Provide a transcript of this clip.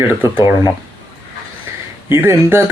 എടുത്ത് തൊഴണം. ഇതെന്താ?